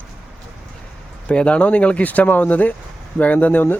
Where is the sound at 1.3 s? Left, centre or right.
Centre.